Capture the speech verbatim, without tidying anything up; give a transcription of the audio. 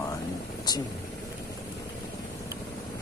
Anjing.